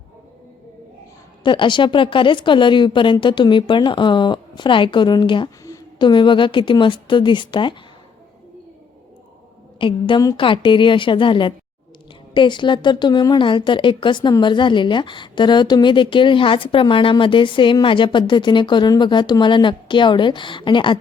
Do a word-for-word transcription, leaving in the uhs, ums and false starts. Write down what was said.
तर अशा प्रकारेच कलर येईपर्यंत तुम्ही पण फ्राय करून घ्या. तुम्ही बघा किती मस्त दिसताय, एकदम काटेरी अशा झाल्यात. टेस्टला तर तुम्ही म्हणाल तर एकच नंबर झालेल्या. तर तुम्ही देखील ह्याच प्रमाणामध्ये सेम माझ्या पद्धतीने करून बघा, तुम्हाला नक्की आवडेल. आणि.